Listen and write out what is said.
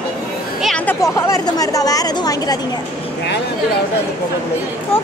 ஏ அந்த புகை வருது மாதிரி தான், வேற எதுவும் வாங்கிடாதீங்க.